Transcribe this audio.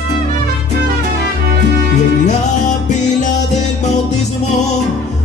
Y en la pila del bautismo.